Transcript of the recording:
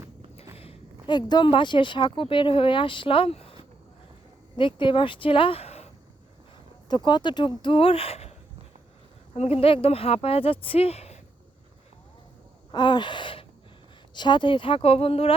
একদম বাঁশের সাঁকো পের হয়ে আসলাম, দেখতে পারছিলা তো কতটুক দূর। আমি কিন্তু একদম হাঁপায়া যাচ্ছি। আর সাথেই থাকো বন্ধুরা।